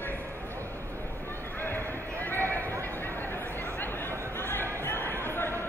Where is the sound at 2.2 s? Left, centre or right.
Left.